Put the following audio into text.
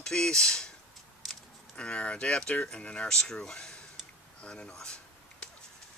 Piece, and our adapter, and then our screw on and off.